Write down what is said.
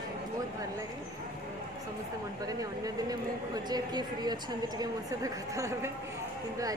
ବହୁତ ଭଲ ଲାଗେ, ସମସ୍ତେ ମନେ ପକାନ୍ତି। ଅନ୍ୟ ଦିନେ ମୁଁ ଖୋଜେ କିଏ ଫ୍ରି ଅଛନ୍ତି ଟିକେ ମୋ ସହିତ କଥା ହେବେ, କିନ୍ତୁ।